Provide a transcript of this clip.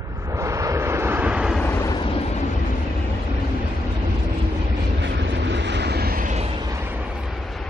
(no speech)